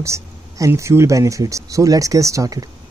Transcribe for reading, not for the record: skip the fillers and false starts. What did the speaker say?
and fuel benefits. So let's get started.